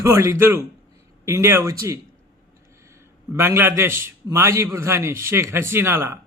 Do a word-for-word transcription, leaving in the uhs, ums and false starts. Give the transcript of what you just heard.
వాళ్ళిద్దరూ ఇండియా వచ్చి బంగ్లాదేశ్ మాజీ ప్రధాని షేక్ హసీనాల.